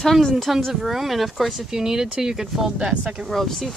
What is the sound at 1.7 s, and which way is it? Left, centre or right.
Speech, centre.